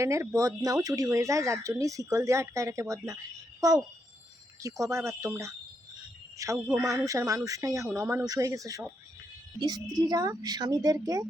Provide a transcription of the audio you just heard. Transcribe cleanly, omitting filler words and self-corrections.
ট্রেনের বদনাও চুরি হয়ে যায়, যার জন্যই শিকল দিয়ে আটকায় রাখে বদনা। কও কি কবা এবার তোমরা? সব মানুষ আর মানুষ নাই এখন, অমানুষ হয়ে গেছে সব। স্ত্রীরা স্বামীদেরকে।